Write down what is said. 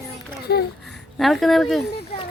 നടക്ക് നടക്ക്.